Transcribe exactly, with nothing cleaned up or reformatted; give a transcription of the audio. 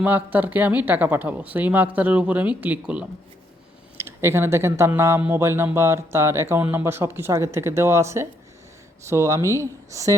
ইমা আক্তারকে আমি টাকা পাঠাবো। সো ইমা আক্তারের উপরে আমি ক্লিক করলাম। এখানে দেখেন তার নাম, মোবাইল নাম্বার, তার অ্যাকাউন্ট নাম্বার সব কিছু আগের থেকে দেওয়া আছে। সো আমি সেন্ড।